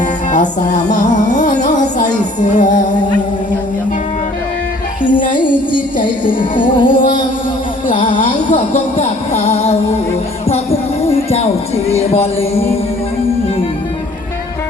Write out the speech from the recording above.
อาสามาน้อใส่สวง ในจิตใจเป็นห่วง หลางข้อความกากเต่า พระคุณเจ้าจีบอลืม